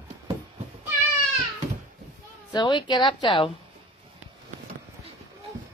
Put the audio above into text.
Zoe, get up, Joe.